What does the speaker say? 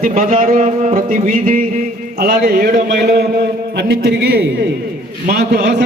బజారు, ప్రతి వీధి, అలాగే 7వ మైలు అన్ని తిరిగి మాకు అవసరం.